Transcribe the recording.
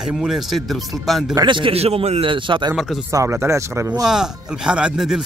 مولاي رشيد، درب السلطان، درب علاش كيعجبهم الشاطئ المركز والصابلات؟ علاش تقريبا؟ والبحر عندنا ديال.